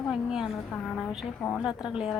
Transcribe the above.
ഭംഗിയാണ് കാണാൻ. പക്ഷേ ഫോണിൽ അത്ര ക്ലിയർ.